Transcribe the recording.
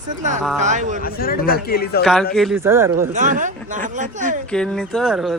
हा. काल केलीचा दररोज, केलनीचा दररोज.